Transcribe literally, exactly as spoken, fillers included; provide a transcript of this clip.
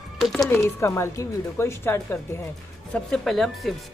तो चलिए इस कमाल की वीडियो को स्टार्ट करते हैं। सबसे पहले हम सिम्स।